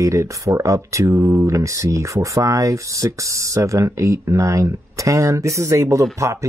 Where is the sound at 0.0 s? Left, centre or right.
Right.